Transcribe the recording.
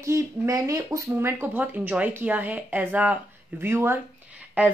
कि मैंने उस मोमेंट को बहुत इंजॉय किया है as a viewer, as.